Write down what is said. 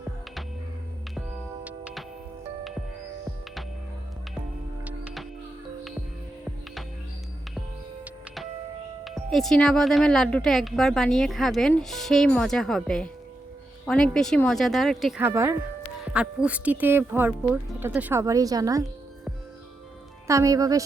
এই চীনাবাদামের লাড্ডুটা একবার বানিয়ে খাবেন, সেই মজা হবে। অনেক বেশি মজাদার একটি খাবার আর পুষ্টিতে ভরপুর, এটা তো সবারই জানা। তা আমি এভাবে